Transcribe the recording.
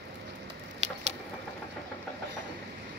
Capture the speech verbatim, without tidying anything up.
(no speech)